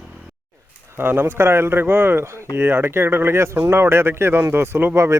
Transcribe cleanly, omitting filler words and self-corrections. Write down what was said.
ನಮಸ್ಕಾರ ಎಲ್ರಿಗೂ. ಈ ಅಡಿಕೆ ಗಿಡಗಳಿಗೆ ಸುಣ್ಣ ಹೊಡೆಯೋದಕ್ಕೆ ಇದೊಂದು ಸುಲಭ.